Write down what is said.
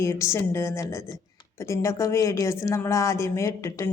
Seeds ഉണ്ട് എന്നുള്ളത്. അപ്പോൾ ഇതിന്റെയൊക്കെ വീഡിയോസ് നമ്മൾ ആദ്യമേ ഇട്ടിട്ടുണ്ട്.